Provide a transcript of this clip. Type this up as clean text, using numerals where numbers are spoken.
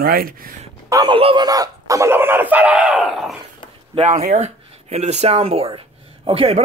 Right? I'm a lover, not a fella! Down here into the soundboard. Okay, but